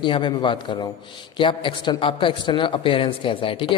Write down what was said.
यहाँ पे मैं बात कर रहा हूँ कि आपका एक्सटर्नल अपीयरेंस कैसा है, ठीक है।